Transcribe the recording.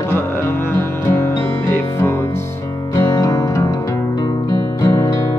Mes fautes.